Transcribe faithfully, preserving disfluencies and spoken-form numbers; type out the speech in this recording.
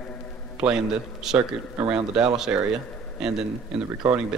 Playing the circuit around the Dallas area and then in the recording business.